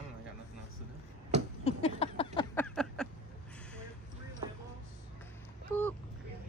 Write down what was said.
I got nothing else to do. Boop.